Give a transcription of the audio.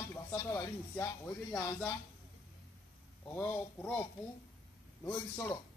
Basatu abalimisia, ow'ebyenyanza, owe crop n'ow'ebisolo.